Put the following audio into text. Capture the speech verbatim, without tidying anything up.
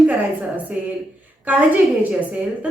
करायचं असेल, काळजी घ्यायची असेल तर.